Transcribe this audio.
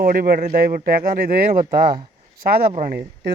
ಹೊಡಿಬೇಡ್ರಿ ದಯವಿಟ್ಟು. ಯಾಕಂದರೆ ಇದು ಏನು ಗೊತ್ತಾ, ಸಾದಾ ಪ್ರಾಣಿ ಇದು.